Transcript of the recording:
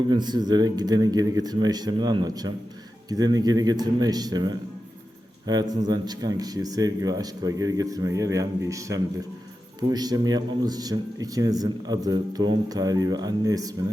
Bugün sizlere gideni geri getirme işlemini anlatacağım. Gideni geri getirme işlemi hayatınızdan çıkan kişiyi sevgi ve aşkla geri getirmeye yarayan bir işlemdir. Bu işlemi yapmamız için ikinizin adı, doğum tarihi ve anne ismini